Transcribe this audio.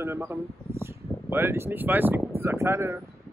machen, weil ich nicht weiß, wie gut dieser kleine